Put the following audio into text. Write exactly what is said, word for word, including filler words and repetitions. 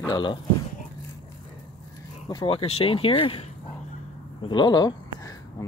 Lolo. Go for Walker Shane here with Lolo.